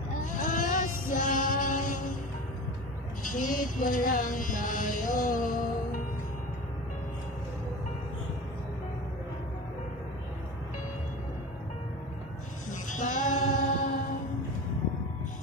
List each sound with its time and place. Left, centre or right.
0.2 s music: left
3.3 s speech: left
12.9 s music: left